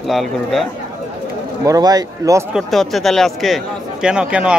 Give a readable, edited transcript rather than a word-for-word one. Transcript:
লাল গরুটা। বড় ভাই লস করতে হচ্ছে তাহলে আজকে? কেন কেন?